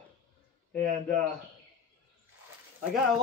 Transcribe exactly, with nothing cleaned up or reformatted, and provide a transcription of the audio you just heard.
And uh, I got a